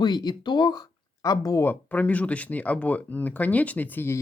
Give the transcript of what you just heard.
Итог або промежуточный, або конечный цієї.